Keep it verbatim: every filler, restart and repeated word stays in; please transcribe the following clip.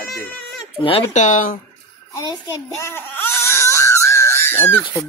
ना बेटा। अरे इसके अभी छोड़।